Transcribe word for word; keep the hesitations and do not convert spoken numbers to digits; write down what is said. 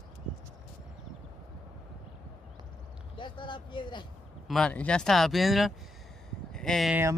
Ya está la piedra. Vale, ya está la piedra. Eh,